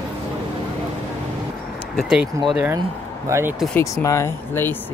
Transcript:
The Tate Modern. I need to fix my laces.